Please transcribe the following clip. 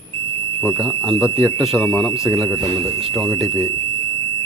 നോക്കാം, 58% സിഗ്നൽ കിട്ടുന്നുണ്ട് strong TPI.